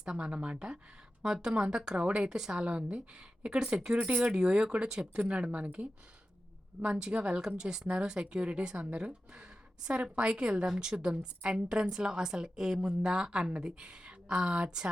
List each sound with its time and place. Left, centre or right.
0.0 s a woman's voice: centre
2.6 s speech: right
7.4 s a woman's voice: centre